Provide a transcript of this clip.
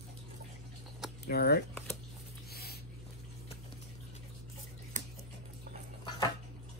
All right.